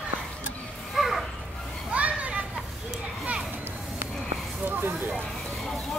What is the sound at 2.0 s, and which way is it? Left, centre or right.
Children playing, right.